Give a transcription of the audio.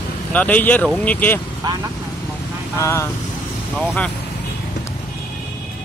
Nó đi với ruộng như kia. Ba nấc 1, 2, 3. À, ngộ ha.